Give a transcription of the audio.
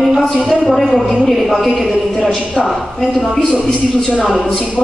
Invaso in tempo record i muri e le bacheche dell'intera città, mentre un avviso istituzionale così importante.